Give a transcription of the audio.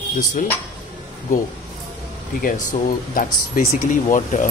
This will go. ठीक है, so that's basically what.